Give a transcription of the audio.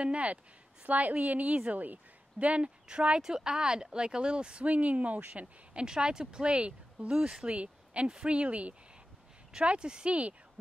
The net slightly and easily. Then try to add like a little swinging motion and try to play loosely and freely. Try to see